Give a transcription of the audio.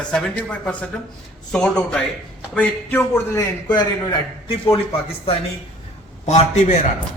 75%-ഉം sold out ആയി. അപ്പൊ ഏറ്റവും കൂടുതൽ എൻക്വയറിയിൽ ഒരു അടിപൊളി പാകിസ്ഥാനി പാർട്ടി വെയർ ആണ്.